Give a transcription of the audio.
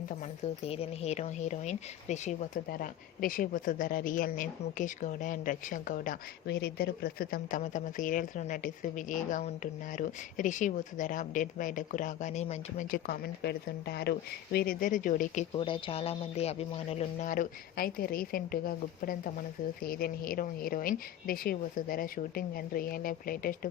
Manasu serial hero heroine Rishi Vasudhara. Rishi Vasudhara real name Mukesh Gowda and Raksha Gowda. వీరిద్దరు ప్రస్తుతం తమ తమ సీరియల్స్లో నటిస్తూ బిజీగా ఉంటున్నారు. రిషి వసుధర అప్డేట్స్ బయటకు రాగానే మంచి మంచి కామెంట్స్ పెడుతుంటారు. వీరిద్దరు జోడీకి కూడా చాలామంది అభిమానులున్నారు. అయితే రీసెంట్గా Guppedantha Manasu serial hero heroine Rishi Vasudhara shooting and real life latest.